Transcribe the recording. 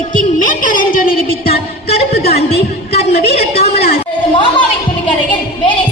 King maker என்று நிரூபித்தார் கருப்பு காந்தி, கர்ம வீரர் காமராஜர். மாமாவின் துணிக்கடையில் வேலை.